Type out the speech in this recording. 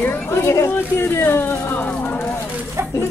Look at him.